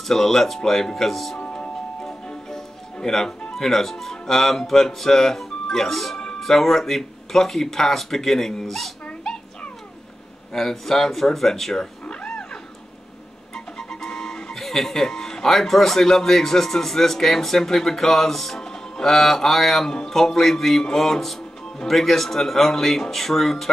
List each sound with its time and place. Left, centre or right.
0.1 s speech: centre
2.0 s music: centre
3.5 s speech: centre
10.5 s speech: centre
12.1 s wild animals: left
13.7 s speech: centre
18.6 s music: centre
19.1 s speech: centre